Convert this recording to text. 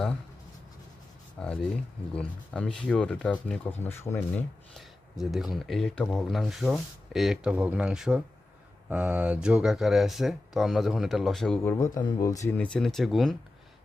আর গুণ। আমি শিওর এটা আপনি কখনো শোনেননি যে দেখুন এই একটা ভগ্নাংশ, এই একটা ভগ্নাংশ যোগ আকারে আছে। তো আমরা যখন এটা লসাগু করব, তো আমি বলছি নিচে নিচে গুণ।